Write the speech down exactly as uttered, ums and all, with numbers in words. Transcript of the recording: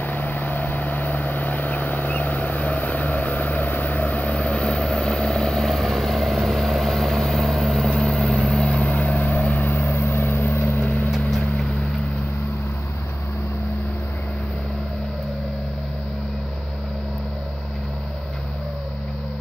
(no speech)